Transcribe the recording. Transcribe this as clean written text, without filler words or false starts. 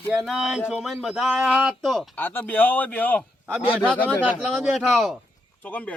કેનાન સોમન બધા આયા હાથ તો. આ તો બેહો હોય, બેહો. આ બેઠા, તમે ખાટલામાં બેઠા હો. ચોકમ.